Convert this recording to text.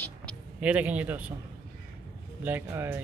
ये देखें जी दोस्तों, ब्लैक।